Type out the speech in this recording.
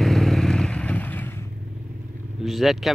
Who's that coming?